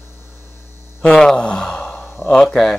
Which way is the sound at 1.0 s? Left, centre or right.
Centre.